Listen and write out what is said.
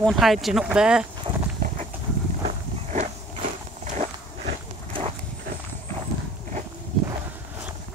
One hiding up there.